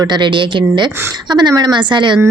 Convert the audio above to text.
റെഡിയാക്കിയിട്ടുണ്ട്. അപ്പോൾ നമ്മുടെ മസാല ഒന്ന്